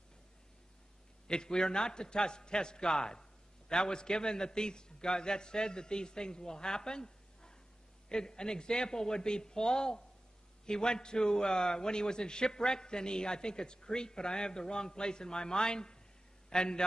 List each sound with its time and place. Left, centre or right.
1.2 s a man's voice: left